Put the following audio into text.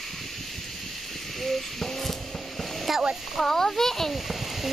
That was all of it and.